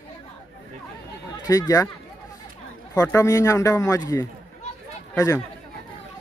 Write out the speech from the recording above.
ᱴᱷᱤᱠ ᱜᱮᱭᱟ, ᱯᱷᱳᱴᱳ ᱢᱤᱭᱟᱹᱧ ᱦᱟᱸᱜ ᱚᱸᱰᱮ ᱦᱚᱸ ᱢᱚᱡᱽ ᱜᱮ᱾ ᱦᱤᱡᱩᱜ᱾